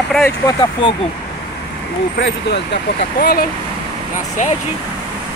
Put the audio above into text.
Praia de Botafogo, o prédio da Coca-Cola, na sede.